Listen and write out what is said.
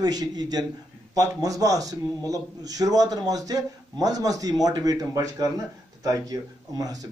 یی دِنہٕ پتہٕ منٛزباگ، مطلب شروٗعاتن منٛز تہِ، منٛزٕ منٛزٕ تہِ یی موٹِویٹ یِم بچہِ کرنہٕ، تہٕ تاکہِ یِمن ہسا۔